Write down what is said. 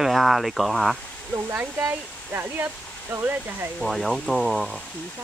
咩啊？你講下。龍眼雞嗱，呢一度咧就係哇，有好多喎。慈。